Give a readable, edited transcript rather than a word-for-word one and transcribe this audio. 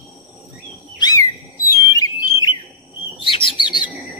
(no speech)